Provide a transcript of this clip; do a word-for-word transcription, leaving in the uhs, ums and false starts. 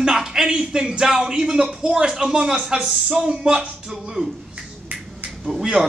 Knock anything down. Even the poorest among us has so much to lose. But we are.